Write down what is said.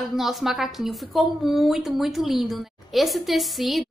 Do nosso macaquinho ficou muito, muito lindo, né? Esse tecido,